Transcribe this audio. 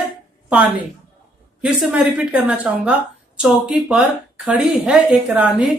पानी। फिर से मैं रिपीट करना चाहूंगा, चौकी पर खड़ी है एक रानी।